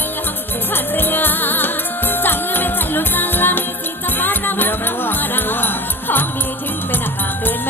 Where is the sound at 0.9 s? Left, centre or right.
Left.